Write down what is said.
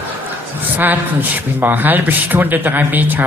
Fahrtenschwimmer, halbe Stunde 3 Meter.